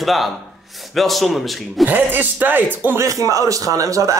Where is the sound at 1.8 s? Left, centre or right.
Right.